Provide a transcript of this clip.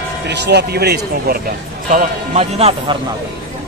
Перешло от еврейского города, стало Мадинат Гарната.